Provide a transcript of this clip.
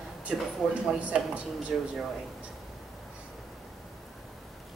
to before 2017-008.